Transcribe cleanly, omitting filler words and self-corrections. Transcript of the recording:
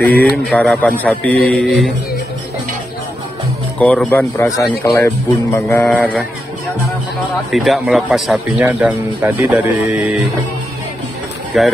Tim karapan sapi korban perasaan Klebun Mengar tidak melepas sapinya, dan tadi dari